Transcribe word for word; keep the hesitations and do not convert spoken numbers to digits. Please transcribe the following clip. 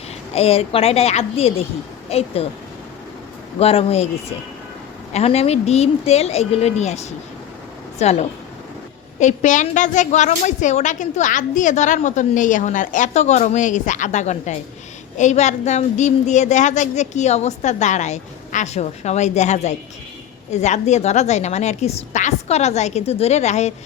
এর কড়াইটায় হাত দিয়ে দেখি, এই তো গরম হয়ে গেছে। এখন আমি ডিম, তেল এগুলো নিয়ে আসি, চলো। এই প্যানটা যে গরম হয়েছে ওটা কিন্তু হাত দিয়ে ধরার মতন নেই এখন আর, এত গরম হয়ে গেছে আধা ঘন্টায়। এইবার ডিম দিয়ে দেখা যাক যে কি অবস্থা দাঁড়ায়। আসো সবাই দেখা যাক। এই যে হাত দিয়ে ধরা যায় না, মানে আর কি টাচ করা যায় কিন্তু ধরে রাখে।